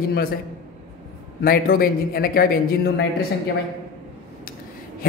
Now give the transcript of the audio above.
મળશે, નાઇટ્રોબેન્ઝિન. એને કહેવાય બેન્ઝિનનું નાઇટ્રેશન કહેવાય.